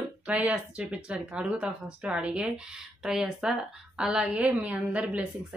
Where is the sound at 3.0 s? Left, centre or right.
Centre.